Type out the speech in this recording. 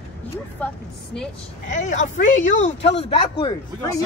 You fucking snitch. Hey, I'm free you. Tell us backwards. We Free.